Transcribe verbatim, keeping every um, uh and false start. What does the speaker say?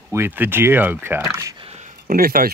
with the geocache. Wonder if that's